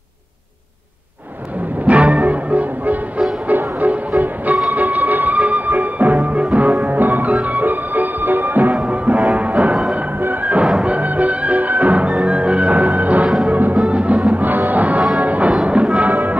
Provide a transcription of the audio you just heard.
(no speech)